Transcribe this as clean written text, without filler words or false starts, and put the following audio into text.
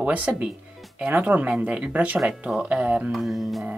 USB e naturalmente il braccialetto.